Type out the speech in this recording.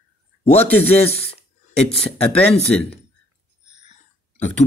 What is this? It's a pencil. مكتوب.